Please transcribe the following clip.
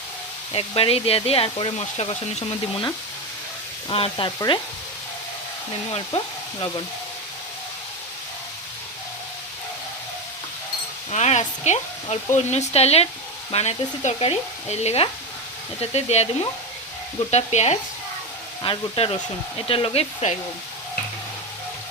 একবারেই দেয়া দিই, আর পরে মশলা কষানোর সময় দিব না। আর তারপরে দেবো অল্প লবণ। আর আজকে অল্প অন্য স্টাইলের বানাইতেছি তরকারি, এর লেগা এটাতে দেয়া দিব গোটা পেঁয়াজ আর গোটা রসুন, এটার লগে ফ্রাই করব।